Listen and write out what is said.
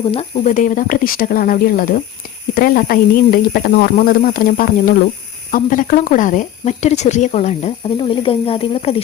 പോകുന്ന ഉപദേവതാ പ്രതിഷ്ഠകളാണ് അവിടെ ഉള്ളത്. ഇത്രയല്ല, ഇനിയുണ്ട്. എനിക്ക് പെട്ടെന്ന് ഓർമ്മ വന്നത് മാത്രം ഞാൻ പറഞ്ഞെന്നുള്ളൂ. അമ്പലക്കുളം കൂടാതെ മറ്റൊരു ചെറിയ കുളമുണ്ട്. അതിന്റെ ഉള്ളിൽ ഗംഗാദേവിയുടെ പ്രതിഷ്ഠ.